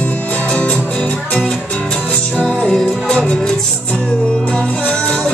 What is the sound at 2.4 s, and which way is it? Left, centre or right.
Music, centre.